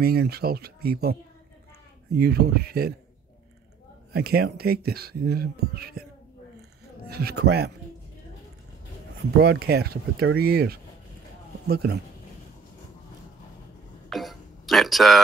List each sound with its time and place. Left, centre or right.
0.0 s speech: right
2.1 s speech: right
4.1 s speech: right
7.1 s speech: right
9.4 s speech: right
14.0 s a sound: centre